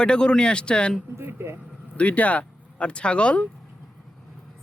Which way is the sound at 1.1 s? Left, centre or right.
Right.